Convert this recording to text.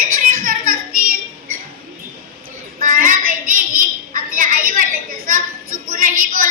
प्रेम करत असतील. बाळा वैदेही आपल्या आई वडिलांच्या चुकूनही.